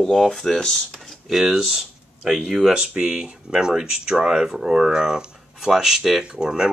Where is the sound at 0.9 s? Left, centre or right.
Centre.